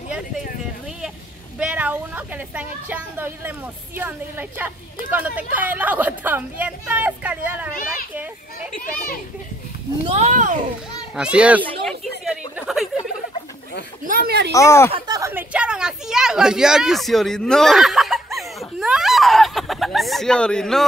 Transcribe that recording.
Divierte y se ríe. Ver a uno que le están echando y la emoción de irle a echar. Y cuando te cae el agua también. Todo es calidad, la verdad que es excelente. ¡No! Así es. La Jackie se orinó. No me oriné, los patojos me echaron así agua. La Jackie se orinó. ¡No! Se orinó.